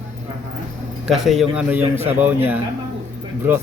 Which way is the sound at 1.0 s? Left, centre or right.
Centre.